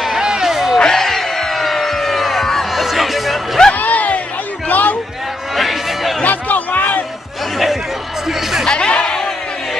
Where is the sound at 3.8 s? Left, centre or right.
Left.